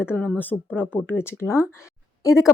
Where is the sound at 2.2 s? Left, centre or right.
Left.